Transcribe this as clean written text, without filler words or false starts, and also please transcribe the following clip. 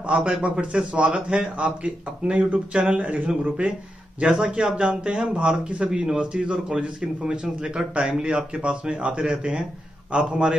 आपका एक बार फिर से स्वागत है आपके अपने YouTube channel education गुरु पे। जैसा कि आप जानते हैं, हम भारत की सभी यूनिवर्सिटीज और कॉलेजेस की इन्फॉर्मेशन लेकर टाइमली आपके पास में आते रहते हैं। आप हमारे